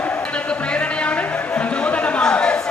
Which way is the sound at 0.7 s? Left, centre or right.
Left.